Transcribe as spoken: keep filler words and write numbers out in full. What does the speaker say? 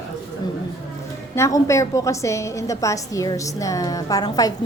Mm-mm. Na-compare po kasi in the past years na parang five.